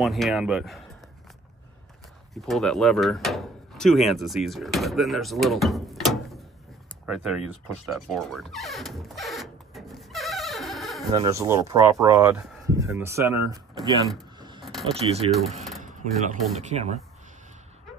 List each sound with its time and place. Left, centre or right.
0.0 s speech: centre
2.3 s speech: centre
7.1 s music: centre
11.1 s speech: centre
14.6 s a sound: centre
15.0 s speech: right
15.8 s a sound: right
16.5 s speech: right